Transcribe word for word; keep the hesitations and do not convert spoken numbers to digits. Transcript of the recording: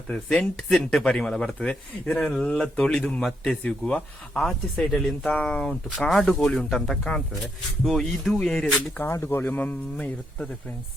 Scent scent ಪರಿಮಳ ಬರ್ತದೆ. ಇದನ್ನೆಲ್ಲ ತೊಳೆದು ಮತ್ತೆ ಸಿಗುವ. ಆಚೆ ಸೈಡಲ್ಲಿ ಎಂತ ಉಂಟು, ಕಾಡು ಕೋಳಿ ಉಂಟಂತ ಕಾಣ್ತದೆ. ಓ, ಇದು ಏರಿಯಾದಲ್ಲಿ ಕಾಡು ಕೋಳಿ ಒಮ್ಮೊಮ್ಮೆ ಇರ್ತದೆ ಫ್ರೆಂಡ್ಸ್.